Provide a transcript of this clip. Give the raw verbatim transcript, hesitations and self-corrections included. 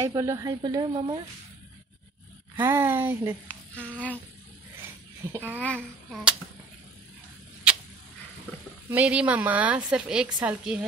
हाय बोलो, हाय बोलो मामा, हाय। मेरी मामा सिर्फ एक साल की है।